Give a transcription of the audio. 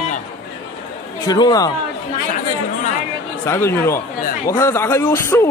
蛆虫呢？三次蛆虫了。三次蛆虫。我看它咋还有瘦？